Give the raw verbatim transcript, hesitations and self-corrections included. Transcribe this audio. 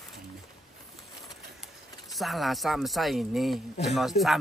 စားလာစားမစားရင်နေကျွန်တော်စား။